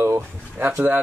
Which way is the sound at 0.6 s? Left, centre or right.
Right.